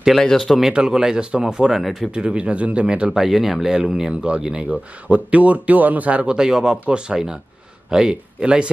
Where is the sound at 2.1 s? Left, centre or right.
Right.